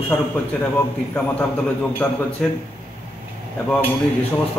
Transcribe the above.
দোষারোপ করছেন এবং তিপ্রা মথা দলে যোগদান করছেন এবং উনি যে সমস্ত